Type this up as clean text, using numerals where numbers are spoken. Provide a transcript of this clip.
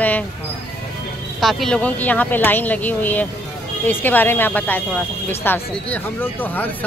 काफ़ी लोगों की यहाँ पे लाइन लगी हुई है, तो इसके बारे में आप बताएं थोड़ा सा विस्तार से। देखिए, हम लोग तो हर